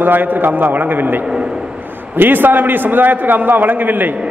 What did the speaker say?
சமுதாயத்திற்கு அல்லாஹ் வழங்கவில்லை. ஈசா நபியுடைய சமுதாயத்திற்கு அல்லாஹ் வழங்கவில்லை.